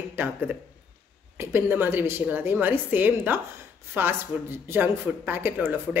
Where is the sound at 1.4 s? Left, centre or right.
Right.